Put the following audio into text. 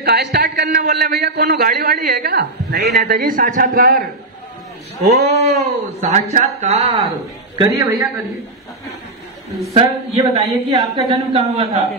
का स्टार्ट करना बोल रहे भैया, कोनो गाड़ी वाड़ी है क्या? नहीं नेताजी, साक्षात्कार। ओ साक्षात्कार, करिए भैया करिए। सर ये बताइए कि आपका जन्म कहाँ हुआ था?